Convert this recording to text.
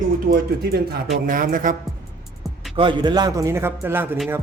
ดูตัวจุดที่เป็นถาดรองน้ำนะครับ ก็อยู่ด้านล่างตรงนี้นะครับ ด้านล่างตรงนี้นะครับ